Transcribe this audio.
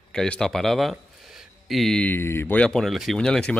Que ahí está parada. Y voy a poner el cigüeñal encima.